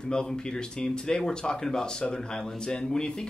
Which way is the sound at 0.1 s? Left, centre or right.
Centre.